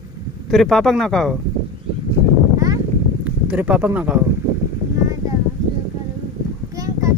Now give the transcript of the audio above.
तेरे पापा का नाम का हो? तेरे पापा का नाम का हो?